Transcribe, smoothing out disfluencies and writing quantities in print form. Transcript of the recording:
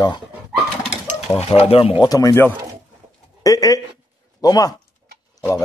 Ó. Ó, tá irmão. Olha o tamanho dela. Ei, ei. Toma. Ela vai.